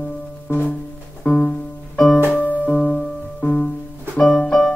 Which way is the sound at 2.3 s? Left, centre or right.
Left.